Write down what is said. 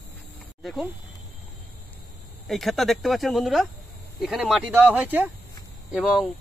দেখুন এই ক্ষেতটা দেখতে পাচ্ছেন বন্ধুরা, এখানে মাটি দেওয়া হয়েছে এবং